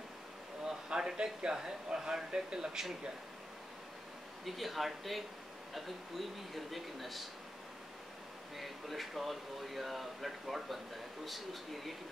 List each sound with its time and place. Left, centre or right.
0.7 s speech: centre
4.5 s speech: centre
8.5 s speech: centre